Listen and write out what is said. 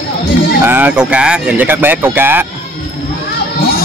Câu cá dành cho các bé câu cá.